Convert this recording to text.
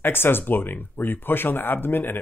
Excess bloating, where you push on the abdomen and it